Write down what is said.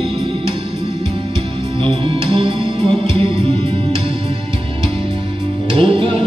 のわけに。